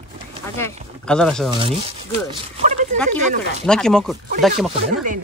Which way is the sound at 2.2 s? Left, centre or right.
Right.